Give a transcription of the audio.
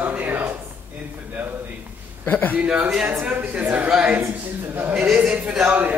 Toenails. Infidelity. Do you know the answer? Because you're right. It is infidelity.